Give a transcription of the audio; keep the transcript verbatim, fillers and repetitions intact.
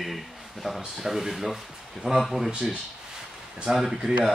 Μετάφραση σε κάποιο τίτλο. Και θέλω να του πω το εξής. Αισθάνεται πικρία.